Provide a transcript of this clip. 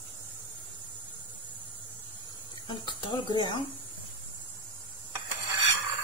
غنقطعوا القريعه.